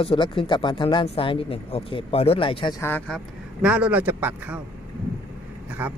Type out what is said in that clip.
สุดแล้วคืนกลับมาทางด้านซ้ายนิดหนึ่งโอเค ปล่อยรถไหลช้าๆครับ หน้ารถเราจะปัดเข้า นะครับ